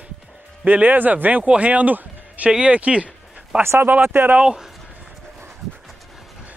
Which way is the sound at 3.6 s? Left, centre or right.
Right.